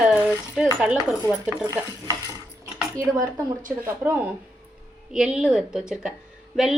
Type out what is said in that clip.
வச்சுட்டு கடலைப்பருப்பு வறுத்துட்ருக்கேன். இது வறுத்து முடிச்சதுக்கப்புறம் எள் வறுத்து வச்சுருக்கேன். வெள்ளை.